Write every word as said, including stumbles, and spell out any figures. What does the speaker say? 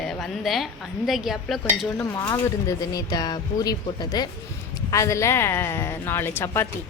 வந்தேன். அந்த கேப்பில் கொஞ்சோண்டு மாவு இருந்தது, நேற்று பூரி போட்டது. அதில் நாலு சப்பாத்தி.